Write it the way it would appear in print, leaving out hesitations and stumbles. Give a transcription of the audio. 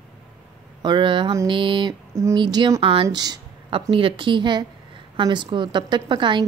और हमने मीडियम आंच अपनी रखी है। हम इसको तब तक पकाएंगे।